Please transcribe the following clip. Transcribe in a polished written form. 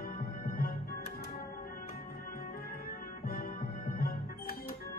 (no speech)